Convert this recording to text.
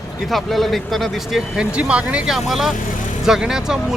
इथं आपल्याला निघताना दिसते. ह्यांची मागणी आहे की आम्हाला जगण्याचा मूल.